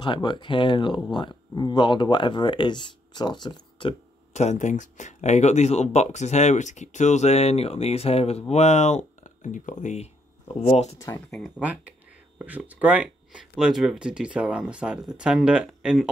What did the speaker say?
Pipework here, a little like rod or whatever it is, sort of to turn things. You've got these little boxes here which to keep tools in. You've got these here as well, and you've got the water tank thing at the back, which looks great. Loads of riveted detail around the side of the tender. In